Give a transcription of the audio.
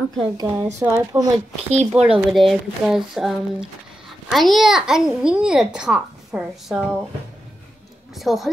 Okay guys, so I put my keyboard over there because we need to talk first. So.